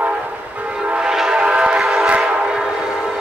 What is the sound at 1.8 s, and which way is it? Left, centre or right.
Train, centre.